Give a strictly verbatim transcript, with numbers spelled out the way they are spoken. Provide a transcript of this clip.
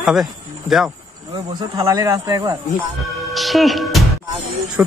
হবে, দাও। ওই বসে থালালে রাস্তায় একবার।